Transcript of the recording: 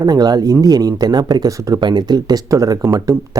காரணங்களால் இந்திய அணியின் தென்னாப்பிரிக்க சுற்றுப்பயணத்தில் டெஸ்ட் தொடருக்கு மட்டும்.